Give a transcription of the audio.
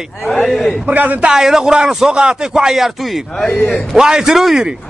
Markaas inta aayado Qur'aana soo qaadatay ku cayaartuu yidhi. Waxay tiduu yidhi.